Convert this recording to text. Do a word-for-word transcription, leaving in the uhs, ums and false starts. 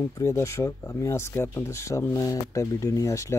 প্রিয় দর্শক, আমি আজকে আপনাদের সামনে একটা ভিডিও নিয়ে আসলাম।